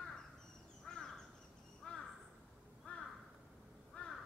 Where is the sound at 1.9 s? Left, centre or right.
Left.